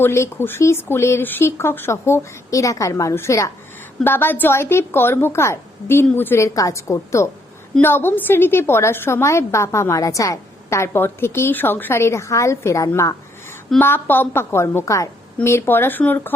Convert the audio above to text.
করলে খুশি স্কুলের শিক্ষক সহ এলাকার মানুষেরা। বাবা জয়দেব কর্মকার দিনমজুরের কাজ করত। নবম শ্রেণীতে পড়ার সময় বাবা মারা যায়। তারপর থেকেই সংসারের হাল ফেরান মা। মা পম্পা কর্মকার। মেয়ের পড়াশুনোর।